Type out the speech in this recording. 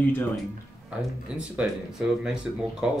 You doing? I'm insulating it so it makes it more cold.